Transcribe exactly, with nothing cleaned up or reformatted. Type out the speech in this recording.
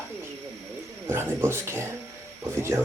Rany boskie, powiedziałem.